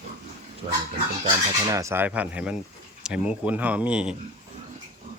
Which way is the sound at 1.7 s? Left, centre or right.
Centre.